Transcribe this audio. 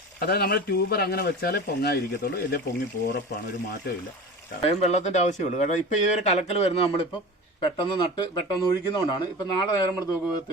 അതായത് നമ്മൾ ട്യൂബർ അങ്ങനെ വെച്ചാലേ പൊങ്ങാതിരിക്കത്തുള്ളൂ, ഇല്ലേ പൊങ്ങി ഉറപ്പാണ്, ഒരു മാറ്റമില്ല. സ്വയം വെള്ളത്തിന്റെ ആവശ്യമുള്ളൂ. കാരണം ഇപ്പം ഈ ഒരു കലക്കൽ വരുന്നത് നമ്മളിപ്പോൾ പെട്ടെന്ന് നട്ട് പെട്ടെന്ന് ഒഴിക്കുന്നതുകൊണ്ടാണ്. ഇപ്പം നാളെ നേരം നമ്മൾ.